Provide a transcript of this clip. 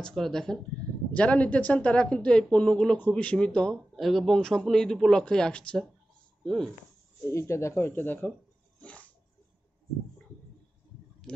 করা দেখেন। যারা নিতে চান তারা কিন্তু এই পণ্যগুলো খুবই সীমিত এবং সম্পূর্ণ ঈদ উপলক্ষেই আসছে। এইটা দেখো, এটা দেখো।